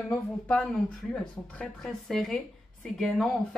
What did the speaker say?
Ne me vont pas non plus, elles sont très très serrées, c'est gainant en fait.